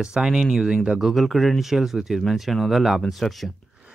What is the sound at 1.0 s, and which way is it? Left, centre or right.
Speech, centre.